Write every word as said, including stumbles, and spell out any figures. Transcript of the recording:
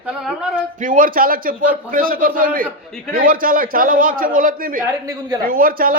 त्याला लावणारच. प्युअर चालकचे तू जर प्रश्न करतोय मी. इकडे- प्युअर चालक, चालक वाहकचे बोलत नाही मी. डायरेक्ट निघून गेला. प्युअर चालक.